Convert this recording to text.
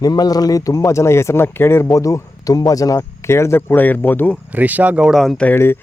ನಿಮ್ಮೆಲ್ಲರಲ್ಲಿ ತುಂಬ ಜನ ಹೆಸರನ್ನ ಕೇಳಿರ್ಬೋದು, ತುಂಬ ಜನ ಕೇಳದೆ ಕೂಡ ಇರ್ಬೋದು. ರಿಷಾ ಗೌಡ ಅಂತ ಹೇಳಿ.